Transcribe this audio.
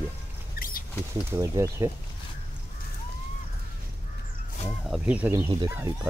इसी की वजह से अभी तक नहीं दिखाई पड़ा।